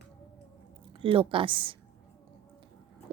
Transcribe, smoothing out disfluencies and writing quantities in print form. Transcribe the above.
Locus.